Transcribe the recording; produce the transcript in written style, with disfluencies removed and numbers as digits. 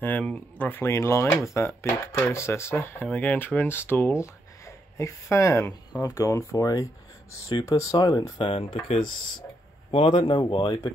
Roughly in line with that big processor, and we're going to install a fan. I've gone for a super silent fan because, well, I don't know why,